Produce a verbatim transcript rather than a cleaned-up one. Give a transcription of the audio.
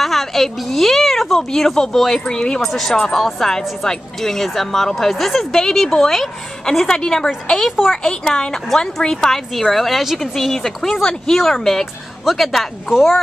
I have a beautiful, beautiful boy for you. He wants to show off all sides. He's like doing his uh, model pose. This is baby boy, and his I D number is A four eight nine one three five zero. And as you can see, he's a Queensland Heeler mix. Look at that gorgeous.